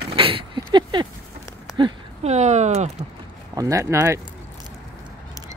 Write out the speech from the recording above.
On that note,